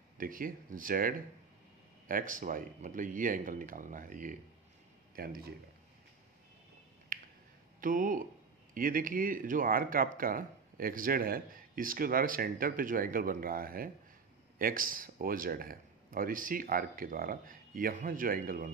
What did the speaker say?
देखिए ZXY, मतलब ये एंगल निकालना है, ये ध्यान दीजिएगा। तो ये देखिए जो आर्क आपका XZ है, इसके द्वारा सेंटर पे जो एंगल बन रहा है XOZ है, और इसी आर्क के द्वारा यहाँ जो एंगल बन